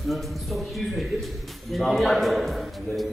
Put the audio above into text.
Stok 200 beygir. Daha farklı. Gerek.